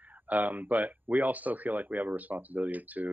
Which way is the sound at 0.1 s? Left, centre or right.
Right.